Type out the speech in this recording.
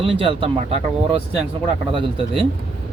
నుంచి వెళ్తాం అన్నమాట. అక్కడ ఊర్వశి జంక్షన్ కూడా అక్కడ తగులుతుంది.